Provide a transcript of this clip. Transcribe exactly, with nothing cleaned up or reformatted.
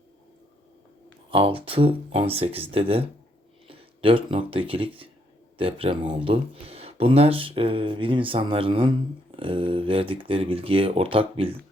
altı on sekizde de dört nokta ikilik deprem oldu. Bunlar e, bilim insanlarının e, verdikleri bilgiye ortak bil-